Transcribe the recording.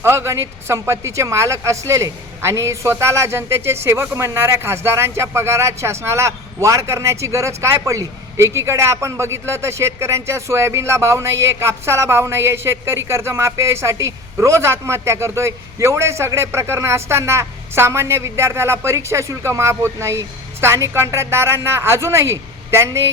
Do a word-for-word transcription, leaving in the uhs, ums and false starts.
अगणित संपत्तीचे मालक असलेले आणि स्वतःला जनतेचे सेवक म्हणणाऱ्या खासदारांच्या पगारात शासनाला वाढ करण्याची गरज काय पडली? एकीकडे आपण बघितलं तर शेतकऱ्यांच्या सोयाबीनला भाव नाही आहे, कापसाला भाव नाही आहे, शेतकरी कर्जमाफीसाठी रोज आत्महत्या करतोय. एवढे सगळे प्रकरणं असताना सामान्य विद्यार्थ्याला परीक्षा शुल्क माफ होत नाही. स्थानिक कंत्राटदारांना अजूनही त्यांनी.